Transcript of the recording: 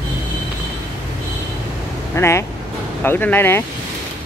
Đây nè, thử trên đây nè.